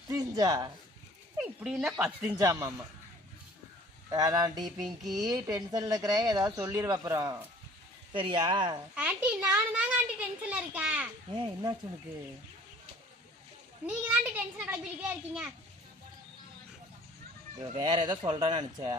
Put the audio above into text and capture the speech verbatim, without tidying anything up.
பத்து இஞ்சா? இப்படின்னா பத்து இஞ்சா மாமா? வேணாண்டி பிங்கி, டென்ஷன்ல இருக்கிறேன், ஏதாவது சொல்லிடுவ அப்புறம், சரியா? ஆண்டி, நானும் தாங்க ஆண்டி டென்ஷன்ல இருக்கேன். ஏன், என்னாச்சு உனக்கு? நீங்க தான் ஆண்டி டென்ஷனை கிளப்பிட்டே இருக்கீங்க. ஐயோ, வேற ஏதோ சொல்றேன்னு நினைச்சேன்.